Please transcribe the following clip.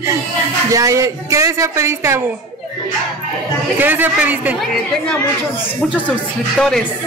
Ya, ¿qué deseo pediste, Abu? ¿Qué deseo pediste? Que tenga muchos, muchos suscriptores.